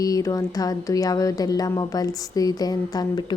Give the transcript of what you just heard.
ಇರುವಂತಹದ್ದು ಯಾವ್ಯಾವ್ದೆಲ್ಲ ಮೊಬೈಲ್ಸ್ ಇದೆ ಅಂತ ಅಂದ್ಬಿಟ್ಟು.